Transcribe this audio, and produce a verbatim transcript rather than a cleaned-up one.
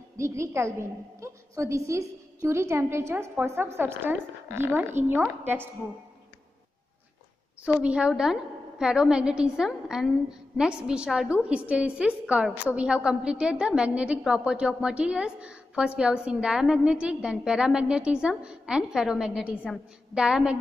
degree Kelvin. Okay. So this is Curie temperature for some substance given in your textbook. So we have done ferromagnetism and next we shall do hysteresis curve. So we have completed the magnetic property of materials. First we have seen diamagnetic, then paramagnetism and ferromagnetism. Diamagnetism.